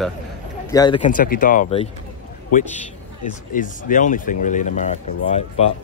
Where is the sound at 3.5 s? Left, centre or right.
Left.